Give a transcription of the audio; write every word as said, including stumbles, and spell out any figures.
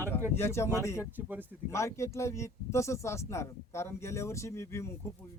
याच्यामध्ये मार्केटची परिस्थिती काय? मार्केटला बी तसंच असणार, कारण गेल्या वर्षी मी भुईमुग खूप.